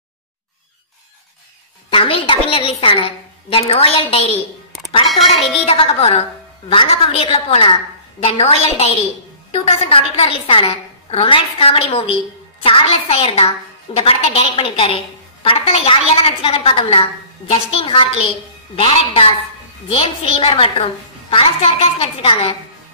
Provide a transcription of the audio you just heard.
Tamil டப்பிங்ல release ஆன த Noel diary படத்தோட review தான் பார்க்க போறோம். வாங்க இப்ப வீடியோக்குள்ள போலாம். த நோயல் டைரி 2022 ரிலீஸ் ஆன romance comedy movie. Charles Sayer தான் இந்த படத்தை டைரக்ட் பண்ணிருக்காரு. படத்துல யார் யாரெல்லாம் நடிச்சிருக்காங்கன்னு பார்த்தோம்னா Justin Hartley, Barrett Das, James Remar மற்றும் பல ஸ்டார் காஸ்ட் நடிச்சிருக்காங்க.